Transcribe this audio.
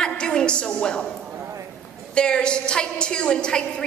Doing so well. There's type 2 and type 3.